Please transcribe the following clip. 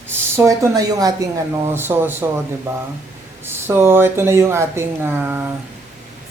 So, ito na yung ating ano, soso, 'di ba? So, ito na yung ating